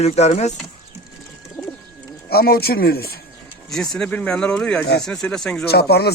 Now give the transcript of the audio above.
Çocuklarımız. Ama uçurmuyoruz. Cinsini bilmeyenler oluyor ya. Cinsini söylesen güzel olur. Çaparlı.